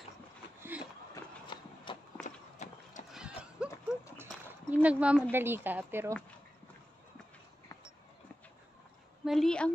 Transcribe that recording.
Yung nagmamadali ka, pero mali ang